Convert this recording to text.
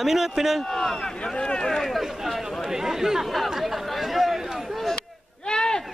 Mí no es penal.